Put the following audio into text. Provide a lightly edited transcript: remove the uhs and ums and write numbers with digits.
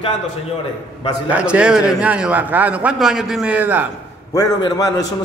Señores, vacilando. Está chévere, ñaño, bacano. ¿Cuántos años tiene de edad? Bueno, mi hermano, eso no